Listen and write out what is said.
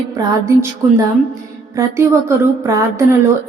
ప్రార్థించుకుందాం. ప్రతి ఒక్కరూ ప్రార్థనలో.